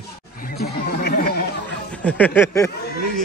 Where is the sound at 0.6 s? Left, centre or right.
Left.